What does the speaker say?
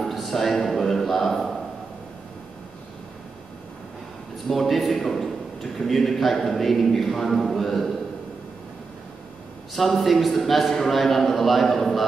To say the word love. It's more difficult to communicate the meaning behind the word. Some things that masquerade under the label of love.